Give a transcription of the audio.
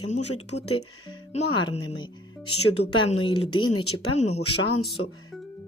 Можуть бути марними щодо певної людини чи певного шансу.